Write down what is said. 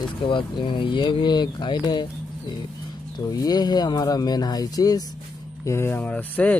इसके बाद ये भी एक गाइड है। तो ये है हमारा मेन हाई चीज़, ये है हमारा सेट।